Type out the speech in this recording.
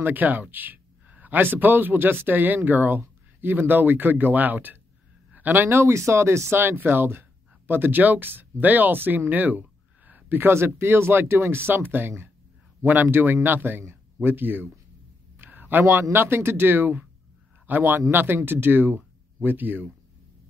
The couch. I suppose we'll just stay in, girl, even though we could go out. And I know we saw this Seinfeld, but the jokes, they all seem new, because it feels like doing something when I'm doing nothing with you. I want nothing to do. I want nothing to do with you.